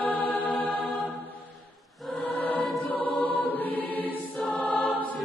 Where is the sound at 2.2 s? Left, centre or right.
Left.